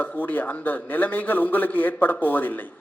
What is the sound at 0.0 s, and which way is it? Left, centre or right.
A man's voice, left.